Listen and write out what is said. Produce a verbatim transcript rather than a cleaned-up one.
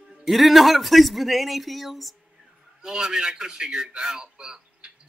You didn't know how to place banana peels? Well, I mean, I could have figured it out, but.